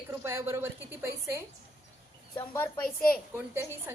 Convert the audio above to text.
1 रुपयाबरोबर किती पैसे? 100 पैसे. कोणत्याही.